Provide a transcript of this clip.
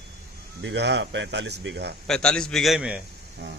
बीघा 45 बीघा। 45 बीघा में है। हाँ।